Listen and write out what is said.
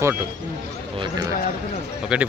42. Okay. ఒకటి.